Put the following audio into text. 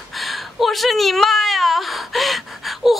我是你妈呀，我。